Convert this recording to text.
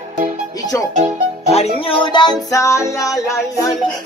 Icho. Ari new dancer, la la la.